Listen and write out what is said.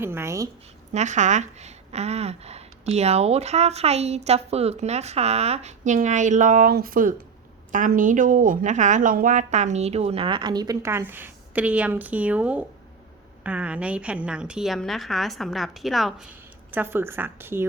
เห็นไหมนะคะ เดี๋ยวถ้าใครจะฝึกนะคะ ยังไงลองฝึกตามนี้ดูนะคะ ลองวาดตามนี้ดูนะ อันนี้เป็นการเตรียมคิ้ว ในแผ่นหนังเทียมนะคะสำหรับที่เรา จะฝึกสักคิ้ว